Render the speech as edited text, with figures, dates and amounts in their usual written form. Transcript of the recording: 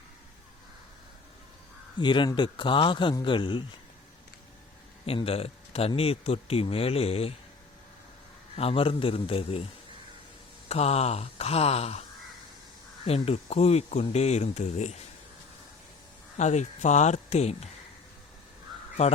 இரண்டு காகங்கள் இந்த தண்ணீர் தொட்டி மேலே அமர்ந்திருந்தது. கா கா என்று கூவிக்கொண்டே இருந்தது. அதை பார்த்தேன்.